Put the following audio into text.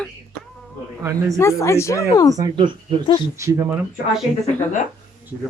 Nasıl, Annesi biraz heyecan yaptı acıyor mu? sanki. Dur, dur. Çiğdem Hanım. Şu arkayı da takalım. Çiğdem.